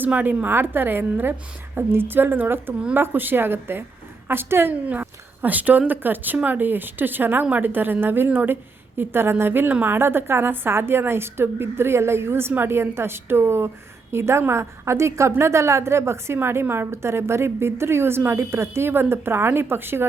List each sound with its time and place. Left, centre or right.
0.0 s a woman's voice: right
4.7 s a woman's voice: right